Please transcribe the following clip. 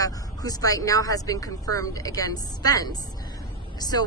whose fight now has been confirmed against Spence. So